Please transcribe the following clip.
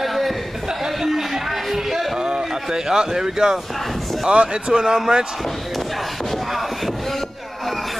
I think, oh, there we go. Oh, into an arm wrench.